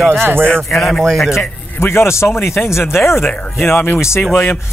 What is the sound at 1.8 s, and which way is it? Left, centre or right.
Speech, left.